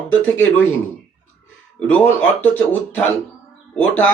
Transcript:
শব্দ থেকে রোহিণী। রোহণ অর্থ হচ্ছে উত্থান, ওঠা।